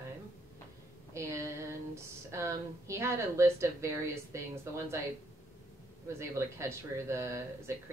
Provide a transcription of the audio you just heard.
And he had a list of various things. The ones I was able to catch were the, is it